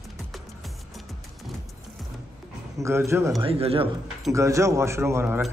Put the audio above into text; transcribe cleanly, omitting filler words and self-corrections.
गजब है भाई, गजब गजब वॉशरूम बना रखा।